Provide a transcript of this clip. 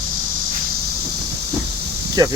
Chi